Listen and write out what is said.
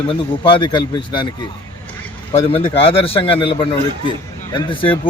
మందికి ఉపాధి కల్పించడానికి 10 మందికి ఆదర్శంగా నిలబడిన వ్యక్తి. ఎంతసేపు.